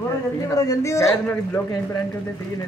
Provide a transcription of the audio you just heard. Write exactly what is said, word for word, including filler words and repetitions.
जल्दी करो जल्दी करो। गाइस हम लोग ब्लॉग यहीं पर एंड करते हैं, ठीक है।